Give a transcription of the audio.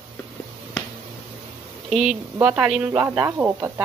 E botar ali no guarda-roupa, tá?